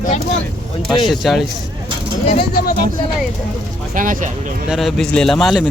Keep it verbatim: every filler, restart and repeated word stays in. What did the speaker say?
पाचशे चाळीस. तर भिजलेला माल आहे.